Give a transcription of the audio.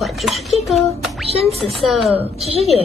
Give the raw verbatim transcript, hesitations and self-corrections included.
款就是这个深紫色，其实也。